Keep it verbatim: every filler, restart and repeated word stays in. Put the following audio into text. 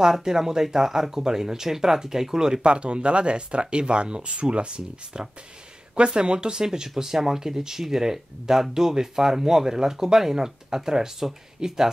Parte la modalità arcobaleno, cioè in pratica i colori partono dalla destra e vanno sulla sinistra. Questo è molto semplice, possiamo anche decidere da dove far muovere l'arcobaleno attraverso il tasto.